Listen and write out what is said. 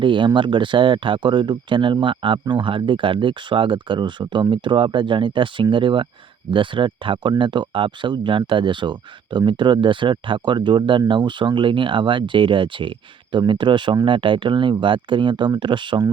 MR ગડસાયા Thakor YouTube ચેનલમાં આપનું હાર્દિક હાર્દિક સ્વાગત કરું છું. તો મિત્રો, આપણા જાણીતા સિંગર એવા દશરથ ઠાકોરને તો આપ સૌ જાણતા જ હશો. તો મિત્રો, દશરથ ઠાકોર જોરદાર નવું સોંગ લઈને આવવા જઈ રહ્યા છે. તો મિત્રો, સોંગના ટાઇટલની વાત કરીએ તો મિત્રો, સોંગનું